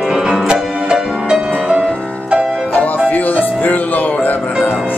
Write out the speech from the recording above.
Oh, I feel the Spirit of the Lord happening now.